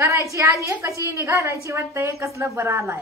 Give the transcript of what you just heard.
करायची आज एकच इनी घालायची वाटतं, एकच नंबर आलाय.